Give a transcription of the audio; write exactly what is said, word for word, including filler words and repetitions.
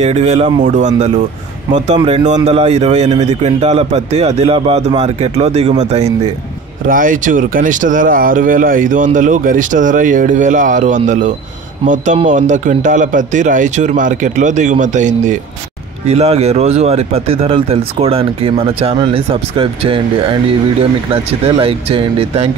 ఏడు వేల మూడు వందలు. మొత్తం రెండు వందల ఇరవై ఎనిమిది క్వింటాల పత్తి ఆదిలాబాద్ మార్కెట్లో దిగుమతయింది. రాయచూర్ కనిష్ట ధర ఆరు వేల ఐదు వందలు, గరిష్ట ధర ఏడు వేల ఆరు వందలు. మొత్తం వంద క్వింటాల పత్తి రాయచూర్ మార్కెట్లో దిగుమతయింది. ఇలాగే రోజువారీ పత్తి ధరలు తెలుసుకోవడానికి మన ఛానల్ని సబ్స్క్రైబ్ చేయండి. అండ్ ఈ వీడియో మీకు నచ్చితే లైక్ చేయండి. Thank.